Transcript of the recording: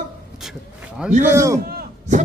이것은.